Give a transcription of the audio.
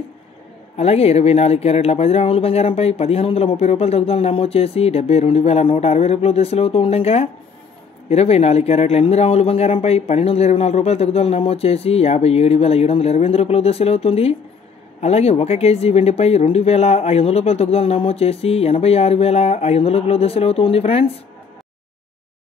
అలాగే 24 క్యారెట్ల 10 గ్రాముల బంగారంపై 1530 రూపాయల తగ్గుదల నమోదు చేసి 72,160 రూపాయల దశలు అవుతూ ఉండగా, 24 క్యారెట్ల 8 గ్రాముల బంగారంపై 1224 రూపాయల తగ్గుదల నమోదు చేసి 57,728 రూపాయల దశలు అవుతుంది. అలాగే 1 కేజీ వెండిపై 2,500 రూపాయల తగ్గుదల నమోదు చేసి 86,500 రూపాయల దశలు అవుతుంది ఫ్రెండ్స్.